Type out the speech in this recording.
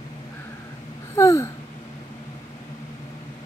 Huh.